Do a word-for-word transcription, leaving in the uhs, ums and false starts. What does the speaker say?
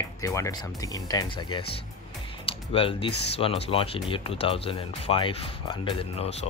They wanted something intense, I guess. Well, this one was launched in year two thousand and five under the nose of